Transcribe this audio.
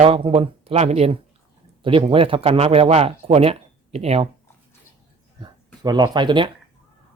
ข้างบนข้างล่างเป็น N ตัวนี้ผมก็จะทำการ mark ไว้แล้วว่าขั้วเนี้ยเป็น L ส่วนหลอดไฟตัวเนี้ย